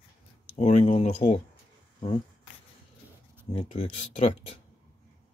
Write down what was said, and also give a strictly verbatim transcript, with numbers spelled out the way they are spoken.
O-ring on the hole. Huh? Need to extract.